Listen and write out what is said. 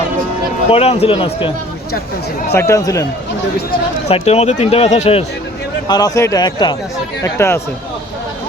কয়টা আনছিলেন আজকে? চারটা আনছিলেন। চারটার মধ্যে তিনটা বেচা শেষ, আর আছে এটা একটা, একটা আছে।